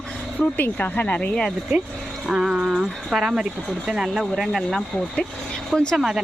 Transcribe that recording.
ஃப்ரூட்டிங்காக நிறைய அதுக்கு பராமரிப்பு கொடுத்து நல்ல உரங்கள்லாம் போட்டு கொஞ்சம் அதை.